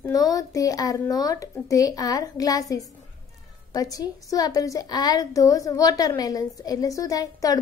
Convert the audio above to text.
No, they are not, they are glasses. પછી શું આપેલું છે? Are those watermelons? એટલે શું થાય?